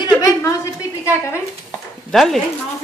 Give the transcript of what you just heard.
Mira, ven, vamos a hacer pipi caca, ven. Dale. Ven, vamos.